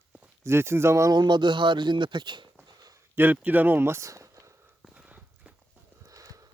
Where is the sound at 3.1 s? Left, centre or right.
Right.